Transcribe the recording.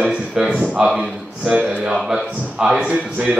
Its effects have been said earlier, but I hasten to say.